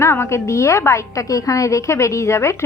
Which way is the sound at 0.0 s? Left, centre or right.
Left.